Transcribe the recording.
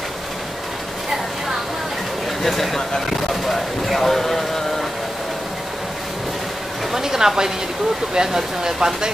Cuma ini kenapa ininya ditutup ya, nggak bisa ngeliat pantai.